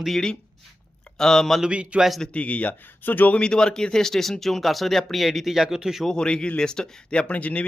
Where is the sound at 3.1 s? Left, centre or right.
Left.